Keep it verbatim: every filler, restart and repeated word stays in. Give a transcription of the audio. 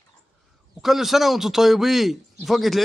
وكل سنة وأنتم طيبين. مفاجأة.